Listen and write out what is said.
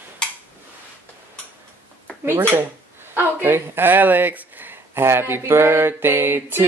Me too. Birthday. Oh, okay. Ready? Alex, happy birthday to